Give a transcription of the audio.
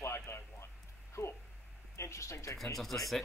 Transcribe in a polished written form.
Flag that I want. Cool. Interesting technique. Du kannst auch das